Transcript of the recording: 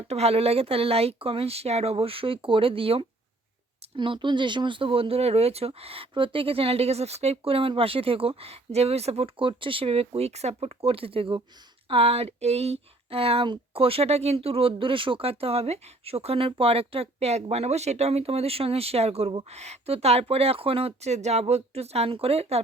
ভালো লাগে তাহলে like, comment, share অবশ্যই করে দিও। নতুন যে সমস্ত বন্ধুরা রয়েছে প্রত্যেকে চ্যানেলটিকে সাবস্ক্রাইব করে আমার পাশে থেকো। যেভাবে সাপোর্ট করছো সেভাবে কুইক সাপোর্ট করতে থেকো। আর এই খোসাটা কিন্তু রোদ্দুরে শোকাতে হবে, শোকানোর পর একটা প্যাক বানাবো, সেটাও আমি তোমাদের সঙ্গে শেয়ার করব। তো তারপরে এখন হচ্ছে যাব একটু স্নান করে।